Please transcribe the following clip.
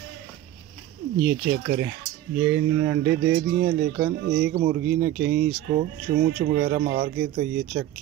ये चेक करें, ये इन्होंने अंडे दे दिए हैं, लेकिन एक मुर्गी ने कहीं इसको चूंच वगैरह मार के, तो ये चेक।